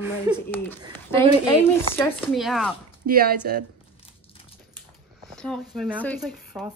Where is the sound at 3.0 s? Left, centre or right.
Centre.